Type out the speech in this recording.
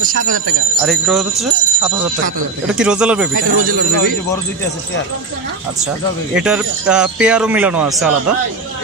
7,000 টাকা। আর এটা হচ্ছে 7,000 টাকা। এটা কি রোজেলার বেবি? এটা রোজেলার বেবি। বড় দুইটা আছে পেয়ার। আচ্ছা, এটার পেয়ারও মিলানো আছে আলাদা।